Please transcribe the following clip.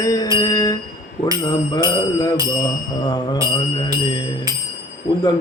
பொன்னம்பலவாணனே. உந்தன்.